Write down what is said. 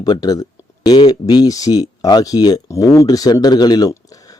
பெற்றது. ABC ஆகிய 3 சென்டர்களிலும்.